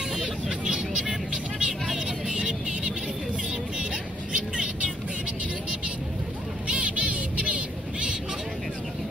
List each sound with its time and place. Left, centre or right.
0.2 s hubbub: right
2.0 s vehicle: right
6.7 s a sound: right
7.1 s vehicle: right